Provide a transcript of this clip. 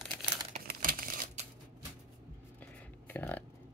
Got